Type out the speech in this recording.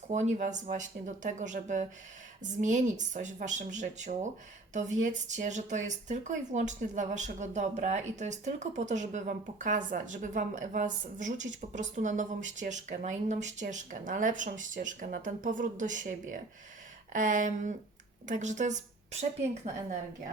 Skłoni Was właśnie do tego, żeby zmienić coś w Waszym życiu, to wiedzcie, że to jest tylko i wyłącznie dla Waszego dobra i to jest tylko po to, żeby Wam pokazać, żeby Was wrzucić po prostu na nową ścieżkę, na inną ścieżkę, na lepszą ścieżkę, na ten powrót do siebie. Także to jest przepiękna energia.